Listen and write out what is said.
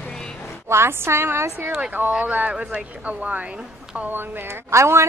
Last time I was here, like all that was like a line all along there. I want